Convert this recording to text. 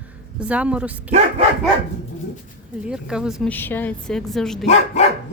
Заморозки. Лірка возмущається, як завжди.